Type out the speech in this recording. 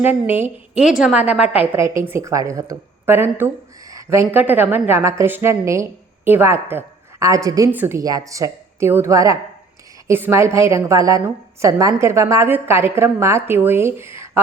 કૃષ્ણનને એ જમાનામાં ટાઈપરાઇટિંગ શીખવાડ્યું હતું, પરંતુ વેંકટરમન રામાકૃષ્ણનને એ વાત આજ દિન સુધી યાદ છે. તેઓ દ્વારા ઇસ્માઇલભાઈ રંગવાલાનું સન્માન કરવામાં આવ્યું. કાર્યક્રમમાં તેઓએ.